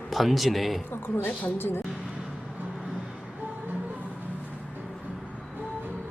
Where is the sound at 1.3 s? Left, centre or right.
Left.